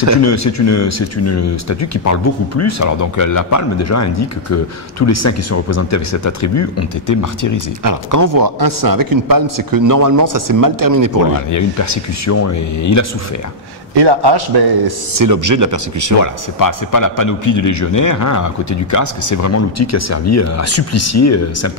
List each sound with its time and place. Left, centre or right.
0.2 s speech: left
7.8 s a man's voice: right
11.5 s speech: left
13.9 s a man's voice: right
16.2 s speech: left